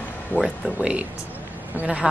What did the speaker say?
Worth the wait. I'm gonna have